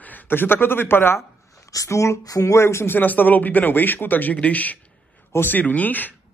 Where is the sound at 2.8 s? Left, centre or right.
Left.